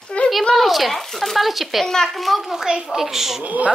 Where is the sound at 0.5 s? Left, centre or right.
Centre.